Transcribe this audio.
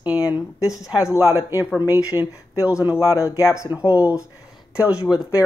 And this has a lot of information, fills in a lot of gaps and holes, tells you where the